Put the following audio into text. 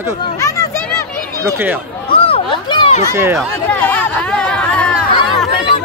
Ah non, c'est Leclerc. Oh, Leclerc. Leclerc.